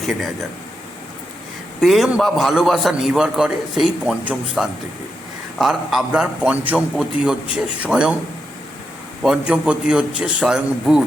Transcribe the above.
নেওয়া যাক। প্রেম বা ভালোবাসা নির্ভর করে সেই পঞ্চম স্থান থেকে। আর আপনার পঞ্চম পতি হচ্ছে স্বয়ং বুধ।